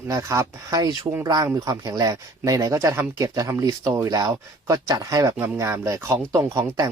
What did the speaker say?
นะครับ ให้ช่วงล่างมีความแข็งแรง ไหนๆก็จะทำเก็บจะทำ restore อยู่แล้ว ก็จัดให้แบบงามๆเลยของตรงของแต่ง